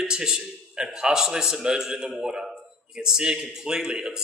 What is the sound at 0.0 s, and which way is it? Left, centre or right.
Speech, centre.